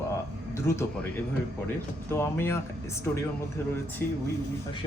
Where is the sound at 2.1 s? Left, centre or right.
Centre.